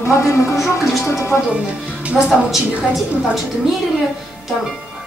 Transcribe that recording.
Модельный кружок или что-то подобное. Нас там учили ходить, мы там что-то мерили, там.